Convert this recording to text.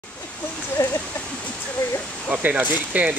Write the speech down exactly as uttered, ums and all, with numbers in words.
Okay, now get your candy.